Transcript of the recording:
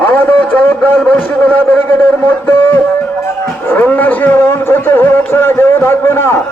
আমাদের চড়ক গাছ বর্ষিতলা ব্যারিকেডের মধ্যে সন্ন্যাসী এবং স্বেচ্ছাসেবক ছাড়া কেউ থাকবে না।